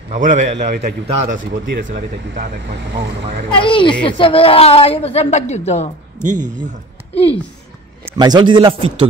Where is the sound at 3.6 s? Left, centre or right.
Centre.